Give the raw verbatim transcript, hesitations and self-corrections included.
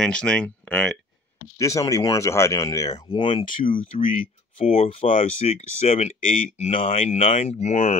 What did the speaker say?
Thing, all right. This is how many worms are hiding under there. One, two, three, four, five, six, seven, eight, nine, nine worms.